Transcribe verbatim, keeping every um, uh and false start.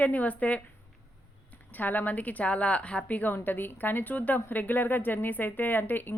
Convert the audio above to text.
Journey వస్తే చాలామందికి చాలా హ్యాపీగా ఉంటుంది. కానీ చూద్దాం, రెగ్యులర్గా జర్నీస్ అయితే అంటే.